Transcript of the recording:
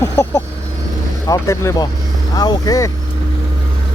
เอาเต็มเลยบ่ เอา โอเค